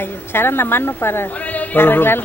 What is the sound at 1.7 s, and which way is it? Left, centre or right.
Speech, left.